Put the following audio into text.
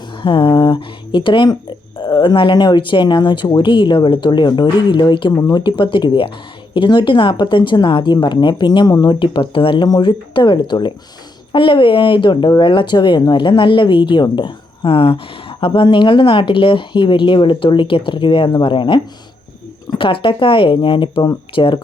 ഇത്രയും നല്ലെണ്ണ ഒഴിച്ച് എന്നാന്ന് വെച്ചാൽ 1 കിലോ വെളുത്തുള്ളിയുണ്ട്. 1 കിലോയ്ക്ക് 310 രൂപയാണ്. 245 എന്ന് ആദ്യം പറഞ്ഞേ, പിന്നെ 310. നല്ല മുഴുത്ത വെളുത്തുള്ളി, നല്ല ഇതുണ്ട്, വെള്ളച്ചൊവയൊന്നുമല്ല, നല്ല വീര്യമുണ്ട്. അപ്പം നിങ്ങളുടെ നാട്ടിൽ ഈ വലിയ വെളുത്തുള്ളിക്ക് എത്ര രൂപയാണെന്ന് പറയണേ. കട്ടക്കായ ഞാനിപ്പം ചേർക്കും.